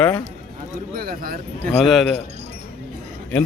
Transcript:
అదే అదే. ఎంత?